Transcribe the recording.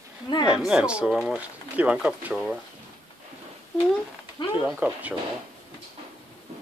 Nem szól most. Ki van kapcsolva? Ki van kapcsolva?